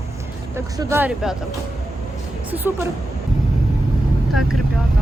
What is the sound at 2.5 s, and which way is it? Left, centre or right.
Speech, centre.